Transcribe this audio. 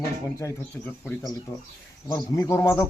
পঞ্চায়েত হচ্ছে জোট পরিচালিত। এবার ভূমি কর্মাধ্যক্ষ।